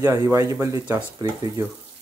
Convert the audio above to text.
Hiwain nyo bali, tapos prito nyo.